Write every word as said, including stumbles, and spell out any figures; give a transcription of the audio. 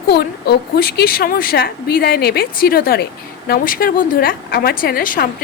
উকুন ও খুশকির সমস্যা বিদায় নেবে চিরতরে। নমস্কার বন্ধুরা, আমার চ্যানেল।